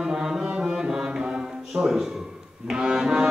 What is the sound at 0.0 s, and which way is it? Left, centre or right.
Music, centre.